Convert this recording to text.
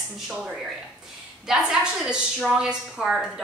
And shoulder area. That's actually the strongest part of the